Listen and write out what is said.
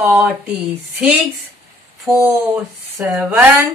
46 4 7.